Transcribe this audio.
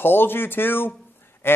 Called you to.